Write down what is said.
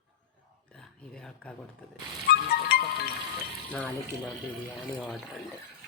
ഇവയാൾക്കാണ് കൊടുത്തത്. 4 kilo biryani order ഉണ്ട്.